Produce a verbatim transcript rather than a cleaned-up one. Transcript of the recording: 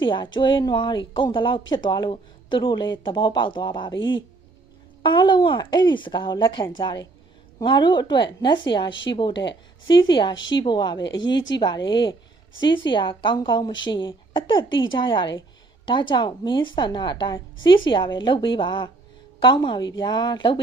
ဆရာကျွဲနွားတွေကုန်တလောက်ဖြစ်သွားလို့သူတို့လည်းသဘောပေါက်သွားပါပြီ။အားလုံးကအဲ့ဒီစကားကိုလက်ခံကြတယ်။ငါတို့အတွက်နတ်ဆရာရှိဖို့ထက်ဆေးဆရာရှိဖို့ကပဲအရေးကြီးပါတယ်။ဆေးဆရာကောင်းကောင်းမရှိရင်အသက်သေကြရတယ်။ဒါကြောင့်မင်းဆန္ဒအတိုင်းဆေးဆရာပဲလုပ်ပေးပါ။ကောင်းပါပြီဗျာလုပ်။